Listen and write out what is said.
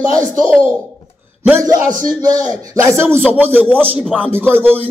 Milestone, major achievement. Like say we suppose dey worship am because e go.